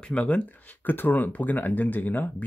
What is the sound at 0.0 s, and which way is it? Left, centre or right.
Speech, left.